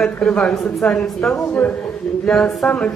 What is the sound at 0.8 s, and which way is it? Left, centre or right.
Speech, left.